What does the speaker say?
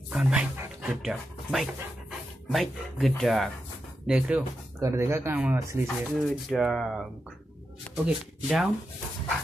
Come bite, good dog, bite bite, good dog. देख रहे हो, कर देगा काम असली से। Good dog. Okay, down.